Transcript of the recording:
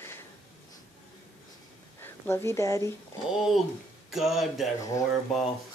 Love you, Daddy. Oh, God, that horrible.